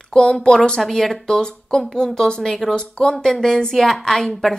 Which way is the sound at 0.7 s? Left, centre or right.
Centre.